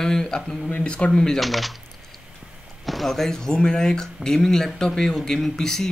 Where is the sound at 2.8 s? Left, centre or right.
Centre.